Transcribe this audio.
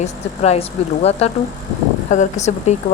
پرائس ملو گا تہانوں۔ اگر کسے بوتیک۔